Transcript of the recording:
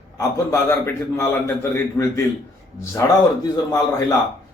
आपण बाजारपेठेत माल आणल्यानंतर रेट मिळतील. झाडावरती जर माल राहिला.